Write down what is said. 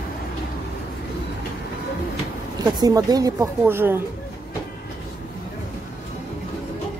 Кажется, и модели похожие.